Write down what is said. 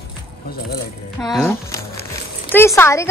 बहुत ज़्यादा लाइट है ना? तो ये सारे।